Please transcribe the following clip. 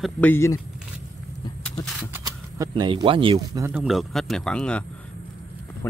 Hết bi nè. Hết này quá nhiều nó hết không được, hết này khoảng.